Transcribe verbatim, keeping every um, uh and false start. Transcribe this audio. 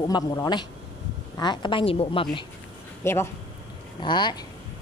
Bộ mầm của nó này. Đấy, các bác nhìn bộ mầm này, đẹp không? Đấy.